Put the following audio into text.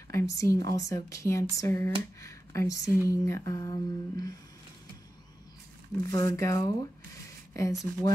I'm seeing also Cancer. I'm seeing Virgo as well.